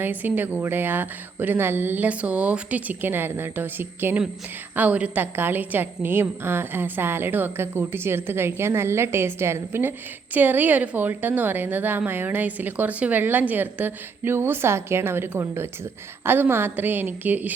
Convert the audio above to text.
മയോണൈസിന്റെ കൂടെ ആ ഒരു നല്ല സോഫ്റ്റ് ചിക്കനായിരുന്നു കേട്ടോ. ചിക്കനും ആ ഒരു തക്കാളി ചട്നിയും ആ സാലഡും ഒക്കെ കൂട്ടിച്ചേർത്ത് കഴിക്കാൻ നല്ല ടേസ്റ്റായിരുന്നു. പിന്നെ ചെറിയൊരു ഫോൾട്ടെന്ന് പറയുന്നത് ആ മയോണൈസിൽ കുറച്ച് വെള്ളം ചേർത്ത് ലൂസാക്കിയാണ് അവർ കൊണ്ടുവച്ചത്. അത് മാത്രമേ എനിക്ക്.